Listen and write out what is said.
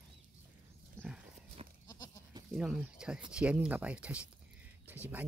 이놈은 저 GM인가 봐요. 젖이 많이.